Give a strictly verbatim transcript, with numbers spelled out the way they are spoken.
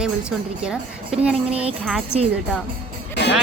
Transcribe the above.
വിളിച്ചുകൊണ്ടിരിക്കുകയാണ്. പിന്നെ ഞാനിങ്ങനെ ക്യാച്ച് ചെയ്തു കേട്ടോ.